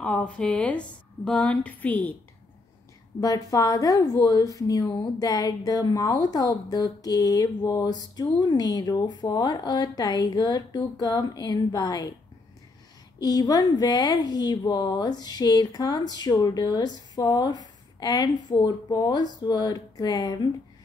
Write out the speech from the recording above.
Of his burnt feet. But Father Wolf knew that the mouth of the cave was too narrow for a tiger to come in by. Even where he was, Shere Khan's shoulders and forepaws were crammed.